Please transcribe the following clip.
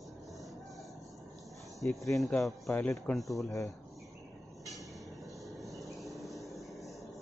ये क्रेन का pilot control है।